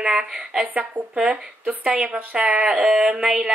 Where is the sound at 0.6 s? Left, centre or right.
Right.